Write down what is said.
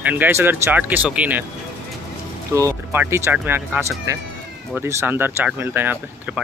And guys अगर चाट के शौकीन है तो त्रिपाठी चाट में आके खा सकते हैं, बहुत ही शानदार चाट मिलता है यहाँ पे।